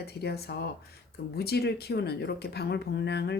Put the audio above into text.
들여서 그 무지를 키우는 이렇게 방울복랑을.